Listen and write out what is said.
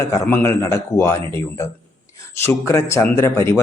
കർമ്മങ്ങൾ നടക്കുവാനിടയുണ്ട്. ശുക്രചന്ദ്ര.